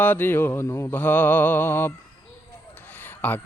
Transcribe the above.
অনুভব।